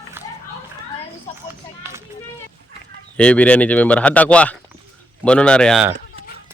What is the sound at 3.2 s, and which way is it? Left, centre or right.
Speech, centre.